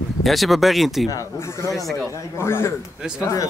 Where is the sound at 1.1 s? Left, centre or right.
Left.